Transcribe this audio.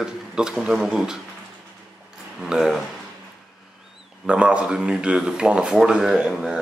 Dat komt helemaal goed. En naarmate nu de plannen vorderen en